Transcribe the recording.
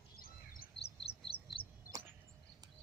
(no speech)